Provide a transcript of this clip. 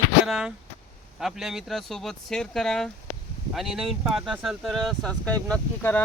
करा, आपल्या मित्रासोबत शेअर करा आणि नवीन पाहत असाल तर सबस्क्राईब नक्की करा.